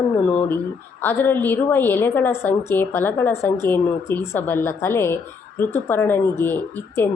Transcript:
ನೋಡಿ ಅದರಲ್ಲಿರುವ ಎಲೆಗಳ ಸಂಖ್ಯೆ, ಫಲಗಳ ಸಂಖ್ಯೆಯನ್ನು ತಿಳಿಸಬಲ್ಲ ಕಲೆ ಋತುಪರ್ಣನಿಗೆ ಇತ್ತೆಂದು.